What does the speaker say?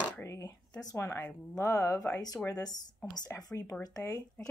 Pretty. This one I love. I used to wear this almost every birthday.